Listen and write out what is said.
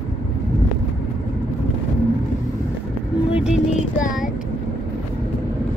Mudni Ghat.